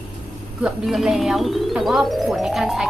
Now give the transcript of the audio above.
เกือบเดือนแล้ว แต่ว่าผลในการใช้